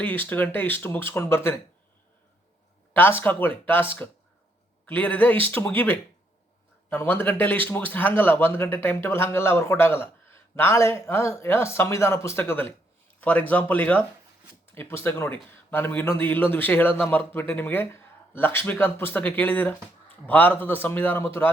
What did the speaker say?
ಇಷ್ಟು ಗಂಟೆ ಇಷ್ಟು ಮುಗಿಸ್ಕೊಂಡು ಬರ್ತೇನೆ. ಟಾಸ್ಕ್ ಹಾಕೊಳ್ಳಿ, ಟಾಸ್ಕ್ ಕ್ಲಿಯರ್ ಇದೆ, ಇಷ್ಟು ಮುಗಿಬೇಕು. ನಾನು 1 ಗಂಟೆಯಲ್ಲಿ ಇಷ್ಟು ಮುಗಿಸ್ತೀನಿ ಹಂಗಲ್ಲ, 1 ಗಂಟೆ ಟೈಮ್ ಟೇಬಲ್ ಹಂಗಲ್ಲ, ವರ್ಕೌಟ್ ಆಗಲ್ಲ. ನಾಳೆ ಸಂವಿಧಾನ ಪುಸ್ತಕದಲ್ಲಿ ಫಾರ್ ಎಕ್ಸಾಂಪಲ್ ಈಗ ಈ ಪುಸ್ತಕ ನೋಡಿ, ನಾನು ನಿಮಗೆ ಇಲ್ಲೊಂದು ವಿಷಯ ಹೇಳೋದನ್ನ ಮರ್ತುಬಿಟ್ಟೆ ನಿಮಗೆ. ಲಕ್ಷ್ಮೀಕಾಂತ್ ಪುಸ್ತಕ ಕೇಳಿದ್ದೀರಾ? ಭಾರತದ ಸಂವಿಧಾನ ಮತ್ತು.